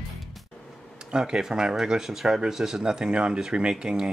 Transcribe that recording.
Okay, for my regular subscribers, this is nothing new. I'm just remaking